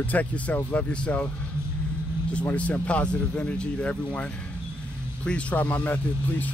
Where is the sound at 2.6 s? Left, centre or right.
Centre.